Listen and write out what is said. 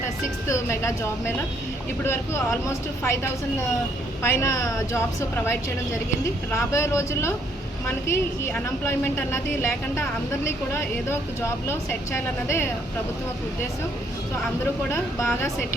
Sixth mega job Mela. ఇప్పటి వరకు almost 5,000 పైన జాబ్స్ ప్రొవైడ్ చేయడం జరిగింది. రాబోయే రోజుల్లో మనకి ఈ అన్ఎంప్లాయ్మెంట్ అన్నది లేకుండా అందరినీ కూడా ఏదో ఒక జాబ్లో సెట్ చేయాలన్నదే ప్రభుత్వం యొక్క ఉద్దేశం. సో అందరూ కూడా బాగా సెటిల్.